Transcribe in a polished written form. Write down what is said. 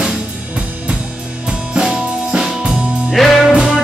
Yeah,